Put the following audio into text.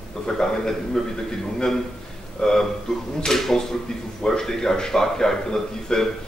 Der Vergangenheit immer wieder gelungen, durch unsere konstruktiven Vorschläge als starke Alternative.